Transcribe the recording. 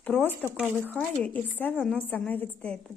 Просто колихаю, і все воно саме відстає.